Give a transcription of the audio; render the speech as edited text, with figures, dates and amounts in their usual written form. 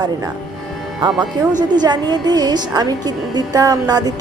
পারে না। আমাকেও যদি জানিয়ে দিস আমি কি দিতাম না দিতাম।